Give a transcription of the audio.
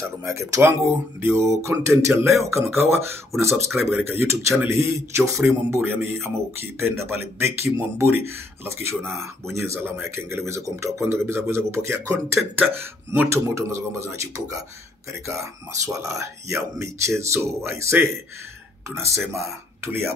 Taaluma yake. Mtu wangu, ndio content ya leo. Kama kawa, una subscribe katika YouTube channel hii Geoffrey Mwamburi, ama ukipenda pale Beki Mwamburi, alafu kisha unabonyeza alama ya kengele uweze kuwa mtu wa kwanza kabisa kuweza kupokea content moto moto ambazo kwamba zinachipuka katika masuala ya michezo. Aisee, tunasema tulia.